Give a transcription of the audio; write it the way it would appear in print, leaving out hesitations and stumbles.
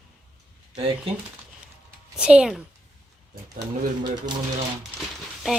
Packing ചെയ്യണം. തന്നെ വരുമ്പോഴേക്കും നമ്മൾ എന്ത് ചെയ്യണം?